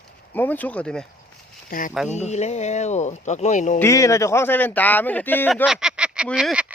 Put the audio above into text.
มันสุกเหรอติแม่ ตาตีแล้วตอกน้อยนง ตีนะเจ้าของใส่แว่นตามันก็ตีตัวบุ้ย